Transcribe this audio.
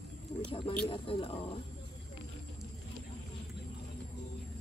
មួយឆាប់មកនេះអត់ទៅល្អ។